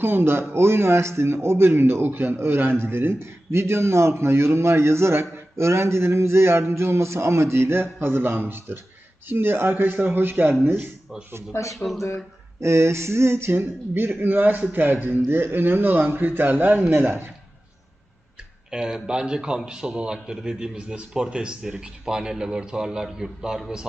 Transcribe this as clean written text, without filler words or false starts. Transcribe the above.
Konuda o üniversitenin o bölümünde okuyan öğrencilerin videonun altına yorumlar yazarak öğrencilerimize yardımcı olması amacıyla hazırlanmıştır. Şimdi arkadaşlar hoş geldiniz. Hoş bulduk. Hoş bulduk. Sizin için bir üniversite tercihinde önemli olan kriterler neler? Bence kampüs olanakları dediğimizde spor tesisleri, kütüphane, laboratuvarlar, yurtlar ve